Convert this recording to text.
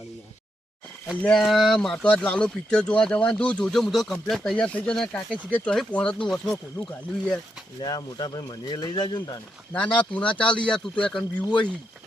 અલ્યા, માર તો આજ લાલો પિક્ચર જોવા જવાનું તું જોજો, હું તો કમ્પ્લીટ તૈયાર થઈ ગયો ને કાકે શીખે ચોહી પોણતનું વસમાં ખોલું ઘાલ્યું યાર. એટલે આ મોટા ભાઈ, મને લઈ જાજો ને તાને. ના ના, તું ના ચાલ યાર, તું તો એક બીવો હી.